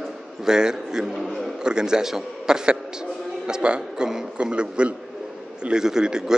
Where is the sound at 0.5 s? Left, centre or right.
Centre.